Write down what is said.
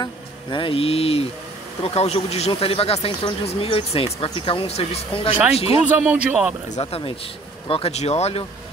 Né? E trocar o jogo de junta ali vai gastar em torno de uns 1.800 para ficar um serviço com garantia. Já incluso a mão de obra. Exatamente. Troca de óleo.